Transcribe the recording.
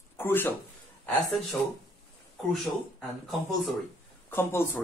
Crucial, essential, crucial and compulsory. Compulsory.